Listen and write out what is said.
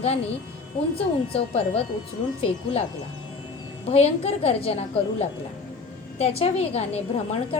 वेगाने उंच उंच पर्वत उचलून फेकू लागला. भयंकर गर्जना करू लागला. त्याच्या वेगाने भ्रमण.